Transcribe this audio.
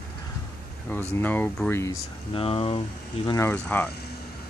There was no breeze, no, even though it was hot.